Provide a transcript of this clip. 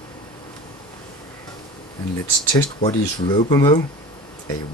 And let's test what is Robomow, a